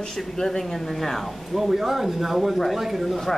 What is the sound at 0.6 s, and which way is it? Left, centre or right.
Speech, centre.